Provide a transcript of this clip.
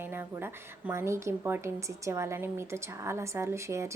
అయినా కూడా మనీకి ఇంపార్టెన్స్ ఇచ్చే వాళ్ళని మీతో చాలాసార్లు షేర్.